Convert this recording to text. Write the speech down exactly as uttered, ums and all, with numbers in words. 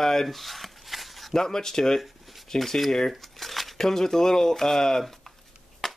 Not much to it, as you can see here. Comes with a little uh,